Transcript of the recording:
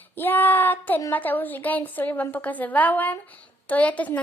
Ja ten Mateusz Games, który wam pokazywałem, to ja też na